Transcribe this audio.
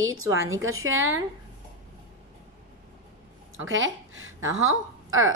转一个圈，OK，然后二。